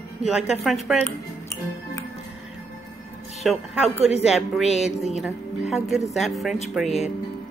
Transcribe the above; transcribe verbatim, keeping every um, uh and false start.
You like that French bread? So, how good is that bread, Zena? How good is that French bread?